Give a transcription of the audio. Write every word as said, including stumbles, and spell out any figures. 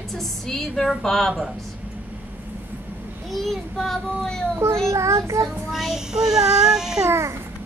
To see their babas. These bubble Coloca, coloca.